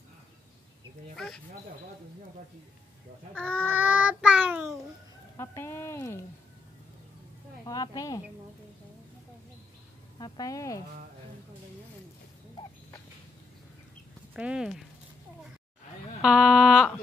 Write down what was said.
Ob peb. Ob peb. Ob peb. Peb. Ob.